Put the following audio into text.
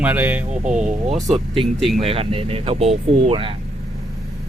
มาเลย โอ้โห สุดจริง ๆ เลยคันนี้นี่เทอร์โบคู่นะ